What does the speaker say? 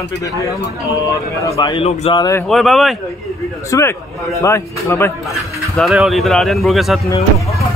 पे बैठे हम और मेरा भाई लोग जा रहे हैं। ओए bye bye सुबह bye bye bye जा रहे हैं। और इधर आर्यन ब्रो के साथ मैं हूँ।